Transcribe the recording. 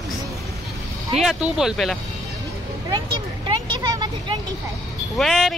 હિયા, તું બોલ પેલા. 25 માંથી 25. વેરી.